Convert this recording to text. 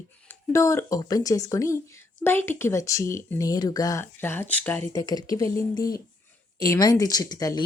Door open చేసుకుని బయటికి వచ్చి నేరుగా రాజ్ గారి దగ్గరికి వెళ్ళింది. ఏమైంది చిట్టి తల్లి?